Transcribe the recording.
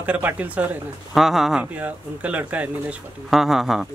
Patil sir है ना? हाँ हाँ हाँ। उनका लड़का है नीलेश पाटिल। हाँ हाँ हाँ।